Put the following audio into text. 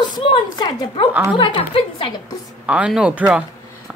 Small inside there, bro. Nobody can fit inside the pussy. I know, bro.